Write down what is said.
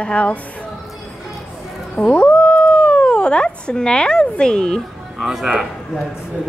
The house. Ooh, that's snazzy. How's that?